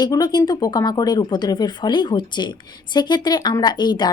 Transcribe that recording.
এগুলো কিন্তু পোকামাকড়ের উপদ্রবের ফলেই হচ্ছে। সেক্ষেত্রে আমরা এই